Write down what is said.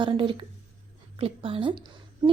ഒരു ക്ലിപ്പാണ്. പിന്നെ.